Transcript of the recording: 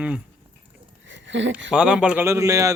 பாதாம் பால் கலர் இல்லையா?